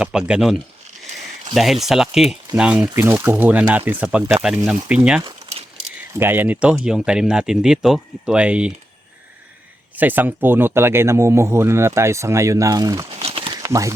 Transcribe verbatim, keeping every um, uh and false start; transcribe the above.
Kapag ganun. Dahil sa laki ng pinupuhunan natin sa pagtatanim ng pinya, gaya nito, yung tanim natin dito, ito ay sa isang puno talaga ay namumuhunan na tayo sa ngayon ng mahigit.